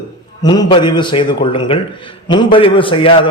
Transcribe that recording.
முன்பதிவு செய்து கொள்ளுங்கள். முன்பதிவு செய்யாத.